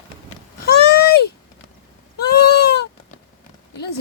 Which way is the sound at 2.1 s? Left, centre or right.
Left.